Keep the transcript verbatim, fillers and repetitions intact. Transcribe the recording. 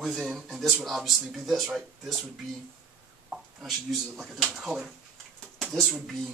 Within, and this would obviously be this, right? This would be, and I should use it like a different color. This would be.